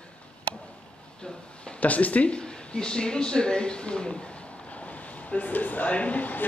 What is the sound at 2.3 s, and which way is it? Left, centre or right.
Speech, left.